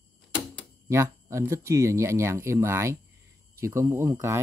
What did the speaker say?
Nha, ấn rất chi là nhẹ nhàng êm ái. Chỉ có mỗi một cái.